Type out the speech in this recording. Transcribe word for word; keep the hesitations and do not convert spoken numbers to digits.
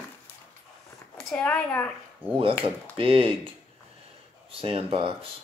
That's what I got. Ooh, that's a big sandbox.